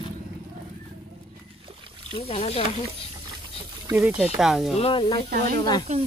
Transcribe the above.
Ni đi chạy tàu rồi.